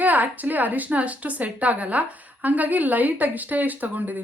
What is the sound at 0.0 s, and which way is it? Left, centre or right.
A woman's voice, right.